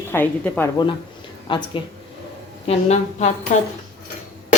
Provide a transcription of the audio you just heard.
খাইয়ে দিতে পারবো না আজকে, কেননা ভাত ফাত।